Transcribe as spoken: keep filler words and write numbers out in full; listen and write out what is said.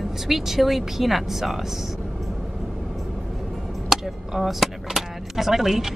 Sweet chili peanut sauce, which I've also never had. I saw like a lady.